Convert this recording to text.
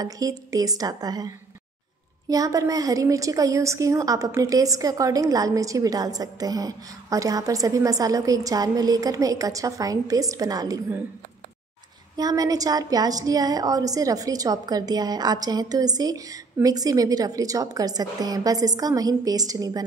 ही test आता है। यहाँ पर मैं हरी मिर्ची का यूज़ की हूँ, आप अपने टेस्ट के अकॉर्डिंग लाल मिर्ची भी डाल सकते हैं। और यहाँ पर सभी मसालों को एक जार में लेकर मैं एक अच्छा फाइन पेस्ट बना ली हूँ। यहाँ मैंने 4 प्याज लिया है और उसे रफली चॉप कर दिया है। आप चाहें तो इसे मिक्सी में भी रफली चॉप कर सकते हैं, बस इसका महीन पेस्ट नहीं बना।